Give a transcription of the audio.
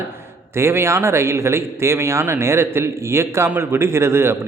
தேவையான ரயில்களை தேவையான நேரத்தில் இயக்காமல் விடுகிறது.